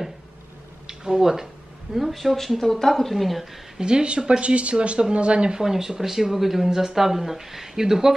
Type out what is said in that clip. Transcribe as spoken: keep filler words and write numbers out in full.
Вот. Ну, все, в общем-то, вот так вот у меня. Здесь все почистила, чтобы на заднем фоне все красиво выглядело, не заставлено. И в духовке.